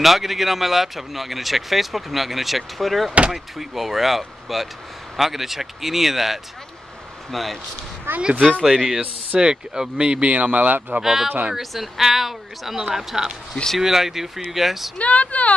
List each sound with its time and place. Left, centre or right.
0.0 s speech: centre
8.2 s speech: right
8.6 s speech: centre
9.4 s speech: right
10.3 s speech: right
11.0 s speech: centre
15.0 s speech: left